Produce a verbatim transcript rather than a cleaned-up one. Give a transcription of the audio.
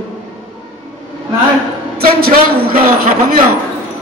来，征求五个好朋友。